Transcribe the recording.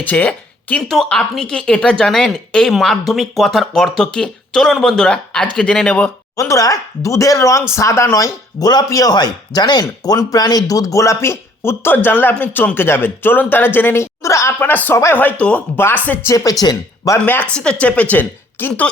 কিন্তু আপনি কি এটা জানেন এই মাধ্যমিক কথার অর্থ কি? চলুন বন্ধুরা, আজকে জেনে নেব। বন্ধুরা, দুধের রং সাদা নয়, গোলাপিও হয়। জানেন কোন প্রাণীর দুধ গোলাপি? উত্তর জানলে আপনি চমকে যাবেন। চলুন তাহলে জেনে নিই। বন্ধুরা, আপনারা সবাই হয়তো বাসে চেপেছেন বা ম্যাক্সিতে চেপেছেন, কিন্তু